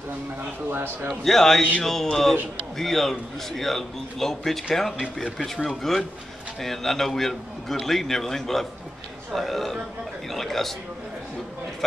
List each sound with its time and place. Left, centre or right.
1.2 s a man's voice: centre